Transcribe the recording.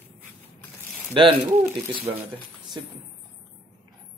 Dan tipis banget ya. Sip.